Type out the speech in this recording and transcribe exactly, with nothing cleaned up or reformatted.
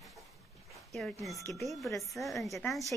Gördüğünüz gibi burası önceden